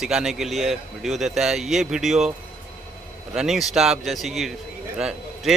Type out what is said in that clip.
सिखाने के लिए वीडियो देता है। ये video running staff जैसे कि।